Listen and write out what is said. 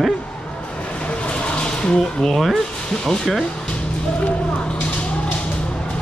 What? Okay.